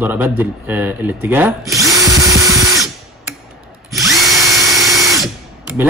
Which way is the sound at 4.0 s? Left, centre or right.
Centre.